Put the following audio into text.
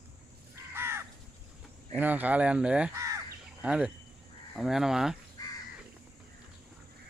එනවා කාලා යන්න. හරිද? මම යනවා.